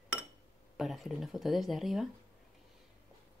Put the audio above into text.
Para hacer una foto desde arriba.